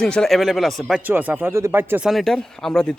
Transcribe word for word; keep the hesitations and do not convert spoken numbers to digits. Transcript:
ইনশাল্লাহ অ্যাভেলেবেল আছে, বাচ্চাও আছে। আপনারা যদি বাচ্চা চান এটার আমরা দিতে।